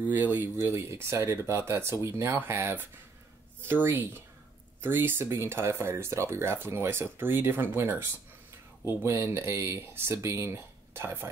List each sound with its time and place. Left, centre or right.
0.0 s speech: right
0.6 s speech: right